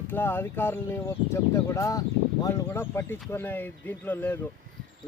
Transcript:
ఇట్లా అధికారుల్ని చెప్తే కూడా వాళ్ళు కూడా పట్టించుకునే దీంట్లో లేదు.